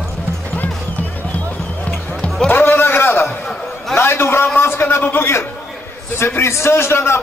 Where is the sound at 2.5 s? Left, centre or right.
Left.